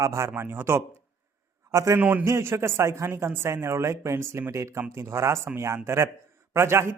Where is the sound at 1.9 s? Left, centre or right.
Right.